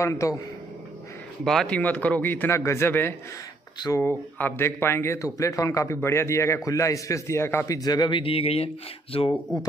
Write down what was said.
तो बात ही मत करो कि इतना गजब है। तो आप देख पाएंगे तो प्लेटफॉर्म काफ़ी बढ़िया दिया गया, खुला स्पेस दिया है, काफ़ी जगह भी दी गई है जो ऊपर।